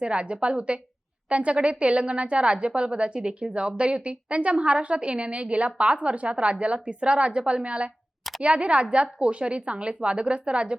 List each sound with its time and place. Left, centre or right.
0.0 s a woman's voice: right